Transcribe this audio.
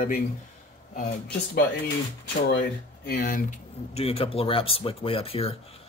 Grabbing just about any toroid and doing a couple of wraps like way up here.